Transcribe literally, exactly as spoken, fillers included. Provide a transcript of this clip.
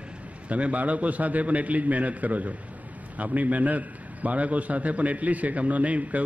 તમે બાળકો સાથે પણ એટલી જ મહેનત કરો છો. આપણી મહેનત બાળકો સાથે પણ એટલી છે કે અમને નહીં કહ્યું.